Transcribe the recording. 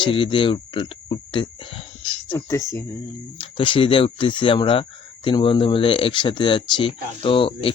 সিঁড়ি দিয়ে উঠতে উঠতেছি। তো সিঁড়ি দিয়ে উঠতেছি আমরা তিন বন্ধু মিলে একসাথে যাচ্ছি। তো।